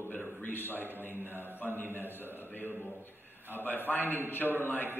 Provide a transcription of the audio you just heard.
Bit of recycling funding that's available. By finding children like